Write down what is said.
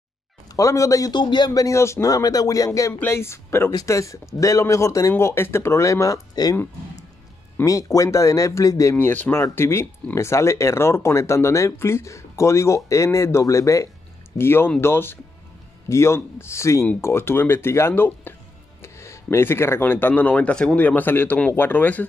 Hola amigos de YouTube, bienvenidos nuevamente a William Gameplays. Espero que estés de lo mejor. Tengo este problema en mi cuenta de Netflix de mi Smart TV. Me sale error conectando a Netflix, código NW-2-5. Estuve investigando. Me dice que reconectando 90 segundos, ya me ha salido esto como 4 veces.